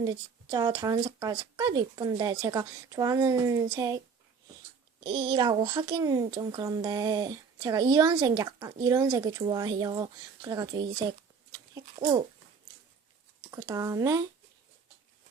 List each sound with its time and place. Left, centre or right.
0.0 s speech: centre
5.0 s speech: centre
11.5 s a sound: centre
13.5 s speech: centre